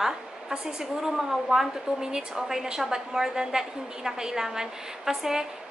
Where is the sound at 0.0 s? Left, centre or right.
Centre.